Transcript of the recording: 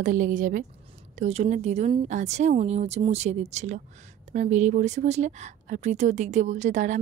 লেগে যাবে, তো ওই জন্য দিদুন আছে, উনি হচ্ছে মুছিয়ে দিচ্ছিলো। তোমরা বেরিয়ে পড়েছি বুঝলে। আর প্রীতি ওর দিক দিয়ে বলছে দাঁড়া।